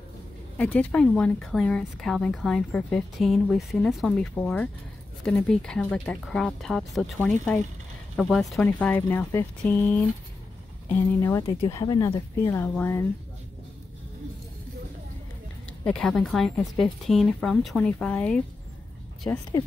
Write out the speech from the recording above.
I did find one clearance Calvin Klein for 15. We've seen this one before. It's going to be kind of like that crop top. So 25, it was 25, now 15. And you know what? They do have another Fila one. The Calvin Klein is 15 from 25. Just a